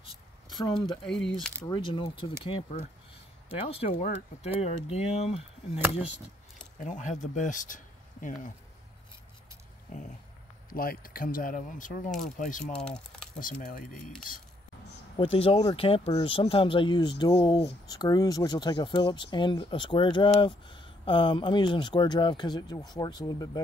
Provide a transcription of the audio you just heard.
From the 80s original to the camper. They all still work, but they are dim and they don't have the best, light that comes out of them. So we're going to replace them all with some LEDs. With these older campers, sometimes I use dual screws, which will take a Phillips and a square drive. I'm using a square drive because it works a little bit better.